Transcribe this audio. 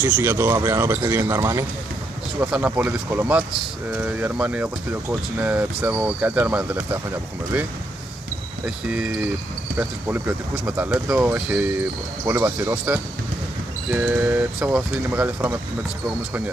Σου για το αυριανό παιχνίδι με την Αρμάνι. Σίγουρα θα είναι ένα πολύ δύσκολο μάτς. Η Αρμάνι, όπως είπε ο coach, είναι πιστεύω η καλύτερη Αρμάνι τα τελευταία χρόνια που έχουμε δει. Έχει παίχτες πολύ ποιοτικούς, με ταλέντο, έχει πολύ βαθύ ρόστερ και πιστεύω αυτή είναι η μεγάλη διαφορά με τις προηγούμενες χρονιές.